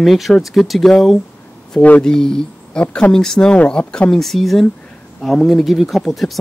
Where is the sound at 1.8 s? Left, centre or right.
Left.